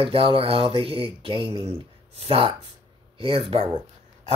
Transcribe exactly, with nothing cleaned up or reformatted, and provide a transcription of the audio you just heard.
Dollar Alvey Gaming Socks, Hasbro.